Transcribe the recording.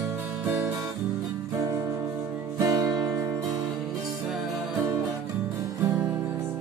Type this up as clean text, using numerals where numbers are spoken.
Di.